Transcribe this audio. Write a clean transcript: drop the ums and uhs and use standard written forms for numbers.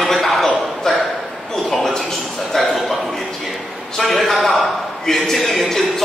会打洞，在不同的金属层在做短路连接，所以你会看到元件跟元件中。